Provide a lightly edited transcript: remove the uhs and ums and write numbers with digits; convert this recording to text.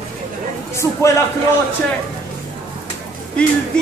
Su quella croce il